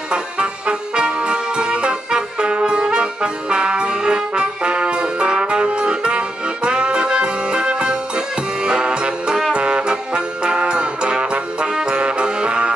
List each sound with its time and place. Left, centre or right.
0.1 s music: right